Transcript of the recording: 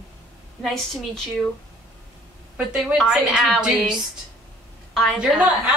Nice to meet you. But they wouldn't say introduced. I'm You're not.